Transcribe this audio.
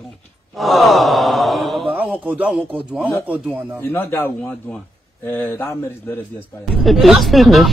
Baba, I wan come do, I wan come do, I wan come do am now. You know that we wan do am. That medicine don already expire. It is finished.